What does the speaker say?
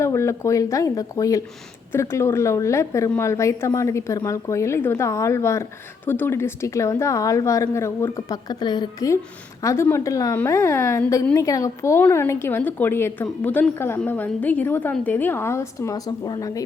உள்ள கோயில் தான் இந்த கோயில். திருக்களூரில் உள்ள பெருமாள் வைத்தமாநிதி பெருமாள் கோயில். இது வந்து ஆழ்வார், தூத்துக்குடி டிஸ்ட்ரிக்டில் வந்து ஆழ்வாருங்கிற ஊருக்கு பக்கத்தில் இருக்குது. அது மட்டும் இல்லாமல் இந்த இன்றைக்கி நாங்கள் போன அன்னைக்கு வந்து கொடியேற்றம் புதன்கிழமை வந்து 20ஆம் தேதி ஆகஸ்ட் மாதம் போனோம் நாங்கள்.